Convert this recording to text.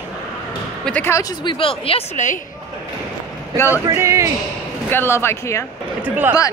With the couches we built yesterday. They're pretty. Gotta love IKEA. It's a bluff. But